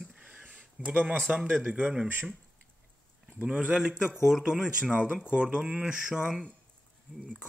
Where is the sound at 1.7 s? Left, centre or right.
Right.